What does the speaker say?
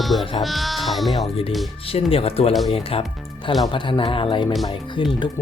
บื่อครับ ขายไม่ออกอยู่ดี เช่นเดียวกับตัวเราเองครับ ถ้าเราพัฒนาอะไรใหม่ ๆ ขึ้นทุก